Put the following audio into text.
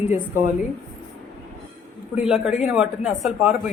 చేసుకోవాలి. ఇప్పుడు ఇలా కడిగిన వాటర్ని అస్సలు పారబోయి.